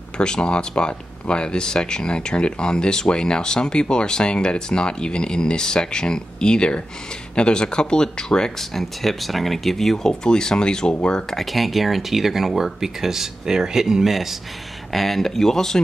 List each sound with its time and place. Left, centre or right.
0.2 s speech: left
8.5 s speech: centre
10.2 s speech: centre
11.3 s speech: centre